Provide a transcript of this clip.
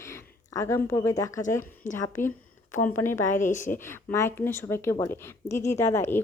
আগাম পর্বে দেখা যায় ঝাঁপি কোম্পানির বাইরে এসে মাইক নিয়ে সবাইকে বলে, দিদি দাদা, এই।